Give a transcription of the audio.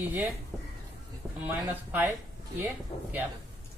J minus 5 k cap.